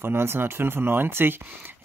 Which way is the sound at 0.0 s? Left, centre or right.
Right.